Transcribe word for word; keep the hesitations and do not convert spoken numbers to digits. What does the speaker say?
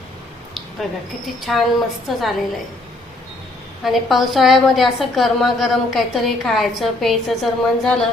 बघा किती छान मस्त झालेलं आहे. आणि पावसाळ्यामध्ये असं गरमागरम काहीतरी खायचं प्यायचं जर मन झालं.